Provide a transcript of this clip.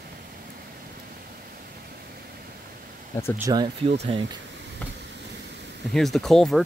That's a giant fuel tank. And here's the culvert.